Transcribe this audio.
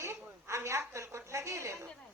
आम्ही अक्कलकोटला गेलेलो.